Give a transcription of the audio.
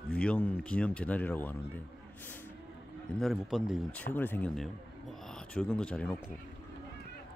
유영 기념재단이라고 하는데 옛날에 못 봤는데 이건 최근에 생겼네요. 와, 조경도 잘 해놓고.